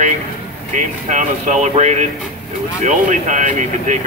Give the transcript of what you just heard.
Came to town and celebrated. It was the only time you could take